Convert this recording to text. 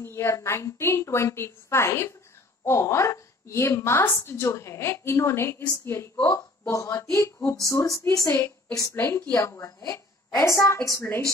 Year 1925। और ये मास्ट जो है, इन्होंने इस थियरी को बहुत ही खूबसूरती से एक्सप्लेन किया हुआ है। ऐसा एक्सप्लेनेशन।